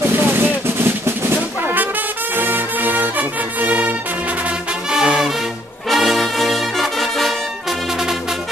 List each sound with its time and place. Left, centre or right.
0.0 s music: right
4.9 s music: centre
5.9 s brass instrument: centre